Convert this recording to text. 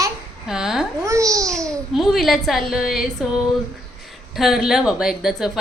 हां, मूवीला चाललोय. सो ठरलं बाबा एकदाचं.